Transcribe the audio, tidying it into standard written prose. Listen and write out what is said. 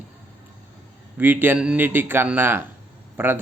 వీటన్నిటికన్నా.